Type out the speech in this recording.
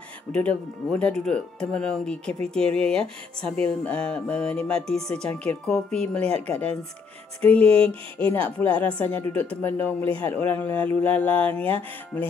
Bonda duduk termenung di cafeteria ya, sambil menikmati secangkir kopi, melihat keadaan sekeliling. Enak pula rasanya duduk termenung melihat orang lalu lalang ya, melihat.